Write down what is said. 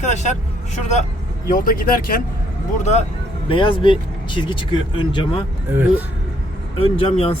Arkadaşlar, şurada yolda giderken burada beyaz bir çizgi çıkıyor ön cama. Evet. Bu ön cam yansıtma.